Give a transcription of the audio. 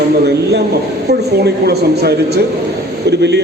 വന്നതെല്ലാം അപ്പോൾ ഫോണിൽ കൂടെ സംസാരിച്ച് ഒരു വലിയ.